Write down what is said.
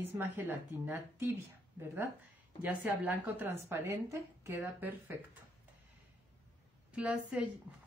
Misma gelatina tibia, ¿verdad? Ya sea blanca o transparente, queda perfecto. Clase.